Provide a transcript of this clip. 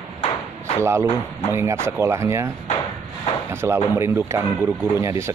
Selalu mengingat sekolahnya, yang selalu merindukan guru-gurunya di sekolah.